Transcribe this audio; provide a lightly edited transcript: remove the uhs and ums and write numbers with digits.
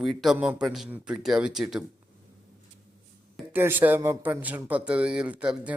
വീട്ടമ്മ പെൻഷൻ പ്രഖ്യാപിച്ചിട്ടും ക്ഷേമ പെൻഷൻ പദ്ധതിയിൽ.